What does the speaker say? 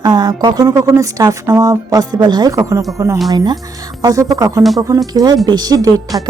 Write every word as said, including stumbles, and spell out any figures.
কখনো কখনো স্টাফ নেওয়া পসিবল হয়, কখনো কখনো হয় না, অথবা কখনো কখনো কী হয়, বেশি ডেট থাকা।